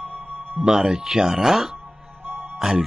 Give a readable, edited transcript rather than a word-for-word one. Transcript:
Marchará al